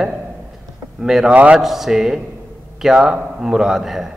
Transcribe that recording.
मेराज से क्या मुराद है?